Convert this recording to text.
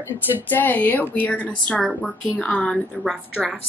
And today we are going to start working on the rough draft.